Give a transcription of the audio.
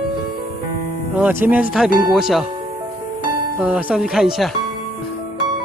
前面是太平国小，上去看一下。